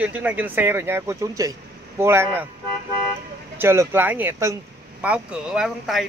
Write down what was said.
Chức năng trên xe rồi nha cô chú anh chị. Vô lăng nè, trợ lực lái nhẹ tưng, báo cửa báo thắng tay.